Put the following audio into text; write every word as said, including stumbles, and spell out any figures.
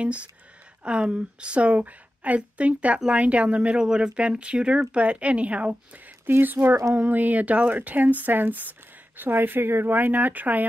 Um, so I think that line down the middle would have been cuter, but anyhow, these were only a dollar ten cents, so I figured why not try